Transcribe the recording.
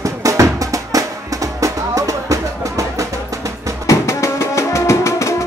(no speech)